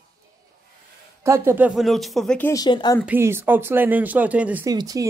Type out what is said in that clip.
Kak the notes for vacation and peace, Ox Lennon, Slaughter and the CVT.